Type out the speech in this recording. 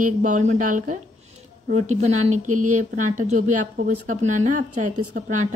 एक बाउल में डालकर रोटी बनाने के लिए पराठा जो भी आपको इसका बनाना है, आप चाहे तो इसका पराठा।